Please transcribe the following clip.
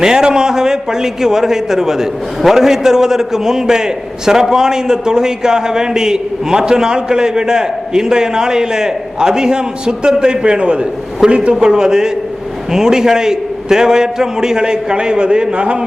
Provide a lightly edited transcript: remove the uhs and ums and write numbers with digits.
நேரமாகவே பள்ளிக்கு வருகை தருவது, வருகை தருவதற்கு முன்பே சிறப்பான இந்த தொழுகைக்காக வேண்டி மற்ற நாட்களை விட இன்றைய நாளையிலே அதிகம் சுத்தத்தை பேணுவது, குளித்துக் கொள்வது, முடிகளை தேவையற்ற முடிகளை களைவது, நகம்.